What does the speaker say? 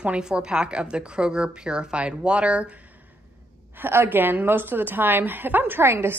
24 pack of the Kroger purified water. Again, most of the time, if I'm trying to